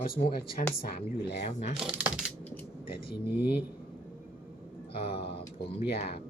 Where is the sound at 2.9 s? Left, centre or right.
Left.